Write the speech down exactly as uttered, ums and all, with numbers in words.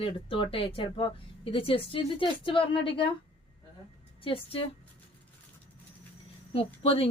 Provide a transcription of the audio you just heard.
എടുത്തോട്ടെ. ചിലപ്പോ ഇത് ചെസ്റ്റ്, ഇത് ചെസ്റ്റ് പറഞ്ഞടിക്ക, ചെസ്റ്റ് മുപ്പത്.